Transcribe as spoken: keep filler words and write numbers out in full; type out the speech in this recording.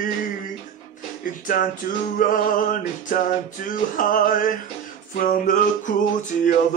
It's time to run, it's time to hide from the cruelty of the